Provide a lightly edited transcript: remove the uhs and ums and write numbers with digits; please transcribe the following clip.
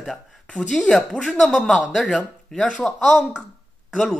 的。普京也不是那么莽的人，人家说盎格鲁。